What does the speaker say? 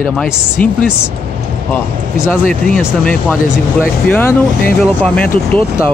Mais simples. Ó, fiz as letrinhas também com adesivo Black Piano, envelopamento total.